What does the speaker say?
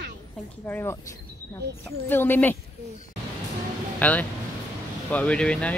Thank you very much. Now stop filming me. Ellie, what are we doing now?